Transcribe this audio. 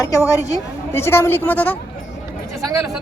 बारक्या वगारीची, त्याची काय म्हणली किंमत आता? सांगायला.